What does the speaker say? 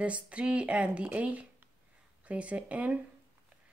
This 3 and the A, place it in.